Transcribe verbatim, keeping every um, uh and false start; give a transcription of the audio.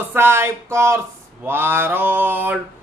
Saif Cars World.